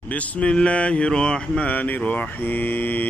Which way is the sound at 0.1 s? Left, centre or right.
Centre.